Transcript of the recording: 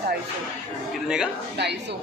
250। कितने का? 250।